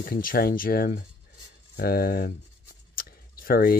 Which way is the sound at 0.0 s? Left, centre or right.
Left.